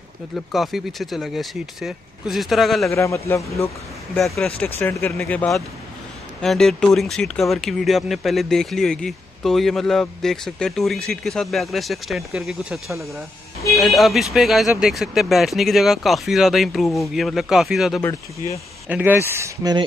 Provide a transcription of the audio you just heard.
मतलब काफ़ी पीछे चला गया सीट से, कुछ इस तरह का लग रहा है मतलब look back rest extend करने के बाद। एंड ये touring seat cover की वीडियो आपने पहले देख ली होगी, तो ये मतलब देख सकते हैं टूरिंग सीट के साथ back rest extend करके कुछ अच्छा लग रहा है। एंड अब इस पे गाइस आप देख सकते हैं बैठने की जगह काफ़ी ज़्यादा इंप्रूव हो गई है, मतलब काफ़ी ज़्यादा बढ़ चुकी है। एंड गाइस मैंने